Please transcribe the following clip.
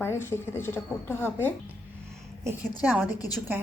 পারে। সেক্ষেত্রে যেটা করতে হবে, এক্ষেত্রে আমাদের কিছু।